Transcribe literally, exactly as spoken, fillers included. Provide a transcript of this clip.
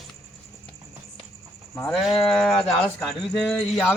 મારે આજ આળસ કાઢવી છે, ઈ આવે.